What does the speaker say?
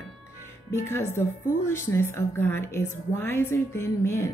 Because the foolishness of God is wiser than men.